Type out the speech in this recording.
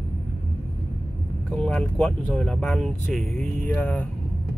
Công an quận rồi là ban chỉ huy.